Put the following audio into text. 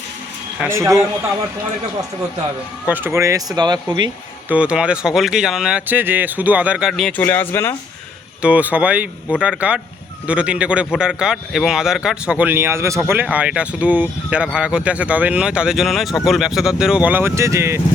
হ্যাঁ, শুধু মতো আবার তোমাদেরকে কষ্ট করতে হবে। কষ্ট করে এসছে দাদা খুবই। তো তোমাদের সকলকেই জানানো যাচ্ছে যে শুধু আধার কার্ড নিয়ে চলে আসবে না, তো সবাই ভোটার কার্ড, দুটো তিনটে করে ভোটার কার্ড এবং আধার কার্ড সকল নিয়ে আসবে সকলে। আর এটা শুধু যারা ভাড়া করতে আসে তাদের নয়, তাদের জন্য নয়, সকল ব্যবসাদারদেরও বলা হচ্ছে যে।